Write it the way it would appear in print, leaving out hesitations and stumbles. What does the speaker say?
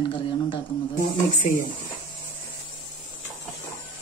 കറിയാണ് ഉണ്ടാക്കുന്നത്. മിക്സ് ചെയ്യാം.